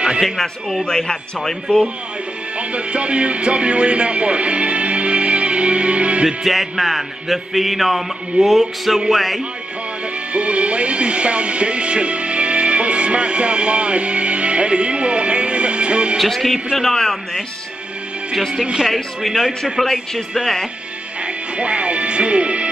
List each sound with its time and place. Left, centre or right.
0.2 s speech: centre
2.7 s speech: right
6.2 s music: centre
10.3 s music: right
16.2 s music: centre
19.2 s music: centre
21.2 s speech: right